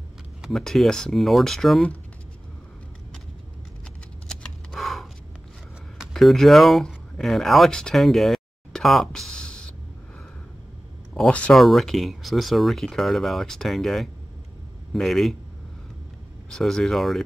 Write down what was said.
Matthias Nordstrom. Cujo and Alex Tanguay, Topps. All-star rookie. So this is a rookie card of Alex Tanguay. Maybe. Says he's already